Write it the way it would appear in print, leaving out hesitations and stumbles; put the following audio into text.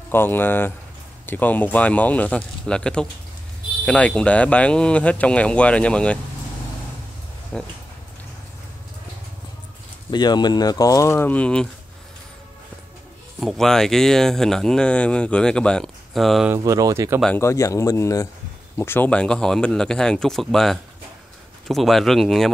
Còn chỉ còn một vài món nữa thôi là kết thúc. Cái này cũng đã bán hết trong ngày hôm qua rồi nha mọi người. Đấy. Bây giờ mình có một vài cái hình ảnh gửi về các bạn. Vừa rồi thì các bạn có dặn mình, một số bạn có hỏi mình là cái hàng trúc Phật Bà, trúc Phật Bà rừng nha.